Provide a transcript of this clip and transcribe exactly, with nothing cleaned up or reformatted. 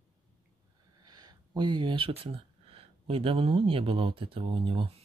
Ой-ой-ой, а что це? на- Ой, давно не было вот этого у него.